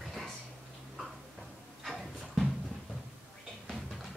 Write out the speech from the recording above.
Klasse.